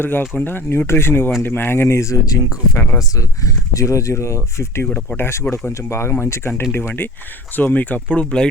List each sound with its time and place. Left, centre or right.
0.0 s speech: left
3.2 s speech: left
4.9 s speech: left; by 8.4 s centre